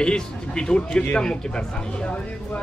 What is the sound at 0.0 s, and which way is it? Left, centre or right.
Speech, left.